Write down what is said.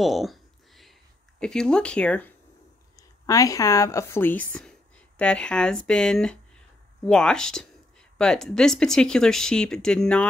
If you look here, I have a fleece that has been washed, but this particular sheep did not.